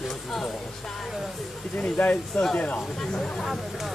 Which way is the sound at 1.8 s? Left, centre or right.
Left.